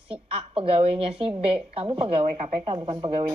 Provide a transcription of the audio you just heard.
Si A pegawainya si B, kamu pegawai KPK bukan pegawai.